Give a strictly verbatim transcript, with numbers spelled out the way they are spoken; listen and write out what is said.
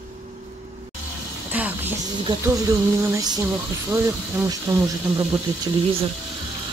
Так, я здесь готовлю в невыносимых условиях, потому что у мужа там работает телевизор.